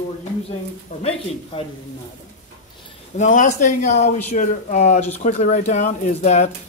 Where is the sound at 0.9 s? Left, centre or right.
Left.